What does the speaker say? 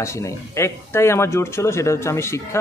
আসি নাই। একটাই আমার জোর ছিল, সেটা হচ্ছে আমি শিক্ষা।